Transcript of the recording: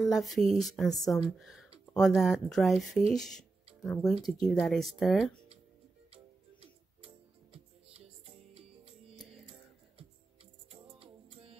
Fish and some other dry fish. I'm going to give that a stir.